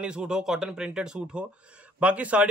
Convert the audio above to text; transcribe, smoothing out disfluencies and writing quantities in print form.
Suit हो, cotton printed suit हो, बाकी साड़ी।